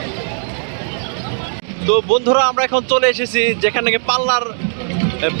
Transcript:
তো বন্ধুরা, আমরা এখন চলে এসেছি যেখানে পাল্লার।